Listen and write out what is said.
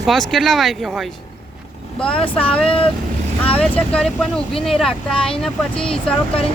બસ કેટલા વાગે હોય છે? બસ આવે આવે છે ખરી, પણ ઊભી નહીં રાખતા. આવીને પછી ઈશારો કરીને.